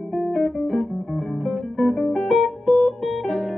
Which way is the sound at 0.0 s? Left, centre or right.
Centre.